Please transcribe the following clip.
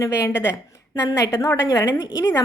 വേണ്ടത്. നന്നായിട്ടൊന്ന് ഉടഞ്ഞു വരണം. ഇനി.